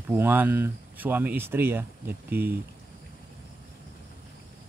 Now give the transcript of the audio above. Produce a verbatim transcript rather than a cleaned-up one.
Hubungan suami istri ya. Jadi.